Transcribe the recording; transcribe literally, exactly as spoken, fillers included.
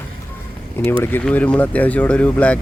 ഇനി ഇവിടേക്കൊക്കെ വരുമ്പോൾ അത്യാവശ്യം ഇവിടെ ഒരു ബ്ലാക്ക്.